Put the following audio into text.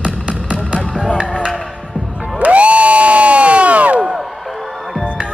Oh my God.